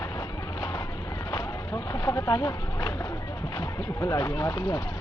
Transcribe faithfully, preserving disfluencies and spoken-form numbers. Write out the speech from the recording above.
Saan pa tayo? Malayo ang ating yan.